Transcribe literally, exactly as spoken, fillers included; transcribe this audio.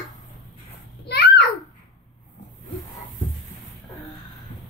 No!